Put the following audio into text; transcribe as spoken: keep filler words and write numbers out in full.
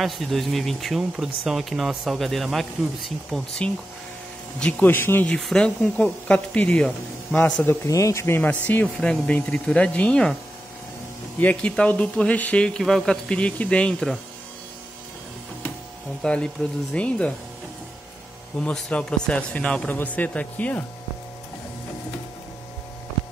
Março de dois mil e vinte e um, produção aqui na nossa salgadeira Mac Turbo cinco ponto cinco de coxinha de frango com catupiry, ó. Massa do cliente bem macio, frango bem trituradinho, ó. E aqui tá o duplo recheio que vai o catupiry aqui dentro, ó. Então tá ali produzindo, ó. Vou mostrar o processo final pra você, tá aqui, ó.